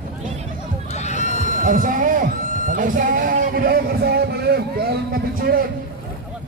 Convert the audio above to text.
Arsaha, Arsaha, mudaw Arsaha, palihog, karon mapicturan.